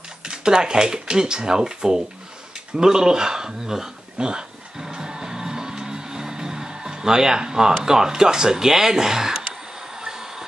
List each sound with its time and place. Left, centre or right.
0.2 s speech: right
4.2 s speech: right
4.7 s music: centre
7.8 s speech: centre
9.9 s train: right